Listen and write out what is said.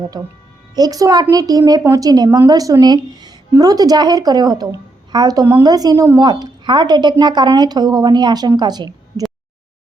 હતો. 108ની ટીમે પહોંચીને મંગલસિંહને મૃત જાહેર કર્યો હતો. હાલ તો મંગલસિંહનું મોત હાર્ટ એટેકના કારણે થયું હોવાની આશંકા છે.